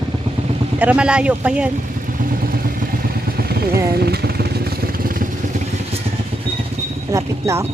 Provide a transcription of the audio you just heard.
Pero malayo pa yan. Ayan. Malapit na ako.